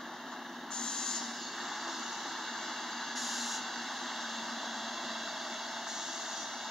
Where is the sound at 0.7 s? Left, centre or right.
Left.